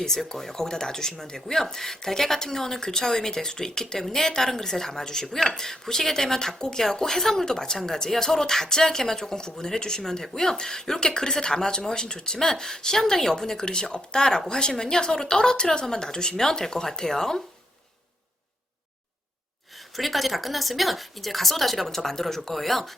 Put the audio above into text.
있을 거예요. 거기다 놔주시면 되고요. 달걀 같은 경우는 교차오염이 될 수도 있기 때문에 다른 그릇에 담아주시고요. 보시게 되면 닭고기하고 해산물도 마찬가지예요. 서로 닿지 않게만 조금 구분을 해주시면 되고요. 이렇게 그릇에 담아주면 훨씬 좋지만 시험장에 여분의 그릇이 없다라고 하시면요. 서로 떨어뜨려서만 놔주시면 될 것 같아요. 분리까지 다 끝났으면 이제 가쏘다시를 먼저 만들어 줄 거예요.